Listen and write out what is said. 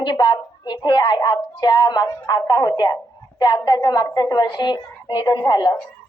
की बाब इथे आमच्या आका होत्या, त्या अक्काचं मागच्याच वर्षी निधन झालं.